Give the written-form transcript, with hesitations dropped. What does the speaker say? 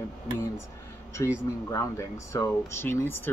It means trees mean grounding. So she needs to